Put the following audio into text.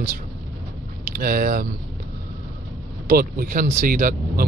But we can see that when